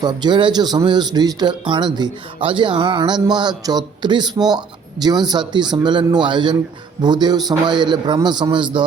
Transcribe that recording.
તો આપ જોઈ રહ્યા છો સમય ડિજિટલ આણંદથી. આજે આણંદમાં 34મો જીવનસાથી સંમેલનનું આયોજન ભૂદેવ સમાજ એટલે બ્રાહ્મણ સમાજ દ્વારા.